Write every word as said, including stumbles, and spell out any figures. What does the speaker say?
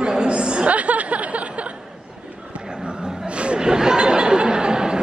Gross. I got nothing.